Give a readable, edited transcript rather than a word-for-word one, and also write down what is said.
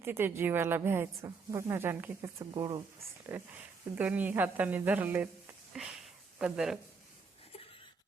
तिथे जीवाला भ्यायचं. बघ ना जानकी, कसं गोड बसले, दोन्ही हाताने धरलेत पदर.